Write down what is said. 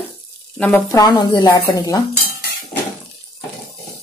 நம்ம ப்ரான் வந்து இதில் ஆட் பண்ணிக்கலாம்.